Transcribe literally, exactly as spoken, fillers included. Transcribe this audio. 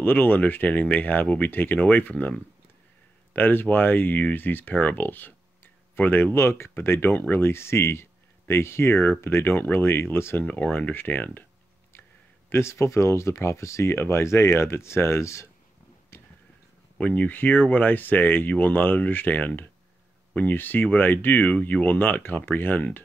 Little understanding they have will be taken away from them. That is why I use these parables. For they look, but they don't really see. They hear, but they don't really listen or understand. This fulfills the prophecy of Isaiah that says, When you hear what I say, you will not understand. When you see what I do, you will not comprehend.